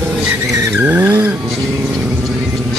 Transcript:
(no speech)